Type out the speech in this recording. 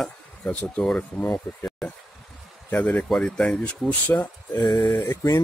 calciatore comunque che ha delle qualità indiscusse, e quindi.